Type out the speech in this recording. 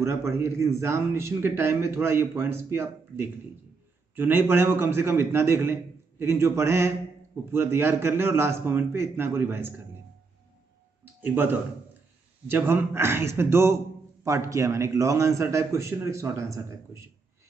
पूरा पढ़िए, लेकिन एग्जामिनेशन के टाइम में थोड़ा ये पॉइंट्स भी आप देख लीजिए। जो नहीं पढ़े वो कम से कम इतना देख लें, लेकिन जो पढ़े हैं वो पूरा तैयार कर लें और लास्ट मोमेंट पे इतना को रिवाइज कर लें। एक बात और, जब हम इसमें दो पार्ट किया मैंने, एक long answer type question और एक short answer type question.